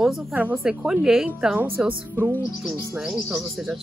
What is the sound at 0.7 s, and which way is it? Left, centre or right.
Speech, centre.